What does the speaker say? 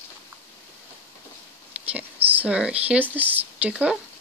Okay, so here's the sticker.